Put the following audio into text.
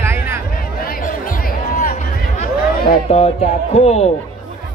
ต่อจากคู่